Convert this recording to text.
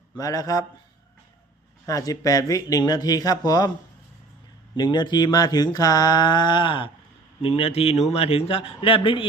มาแล้วครับ58 วิ1 นาทีครับผม1 นาทีมาถึงค่ะ1 นาทีหนูมาถึงครับแลบลิ้น